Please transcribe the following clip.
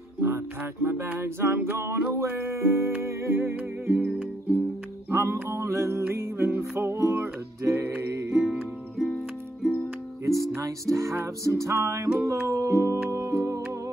I pack my bags, I'm gone away. I'm only leaving for a day. It's nice to have some time alone.